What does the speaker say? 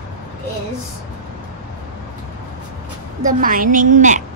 Is the mining mech.